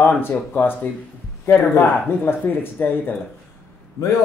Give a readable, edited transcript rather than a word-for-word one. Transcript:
Ansiokkaasti. Kerro vähän, minkälaiset fiilikset jäi itselle? No joo.